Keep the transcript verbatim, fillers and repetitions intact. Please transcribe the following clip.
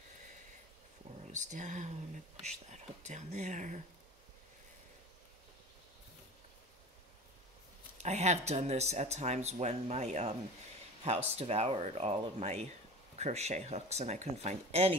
Four rows down, push that hook down there. I have done this at times when my um, house devoured all of my crochet hooks and I couldn't find any.